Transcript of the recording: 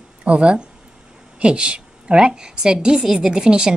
over h. Alright, so this is the definition.